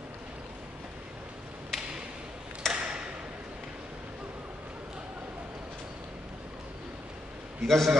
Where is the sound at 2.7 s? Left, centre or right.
Right.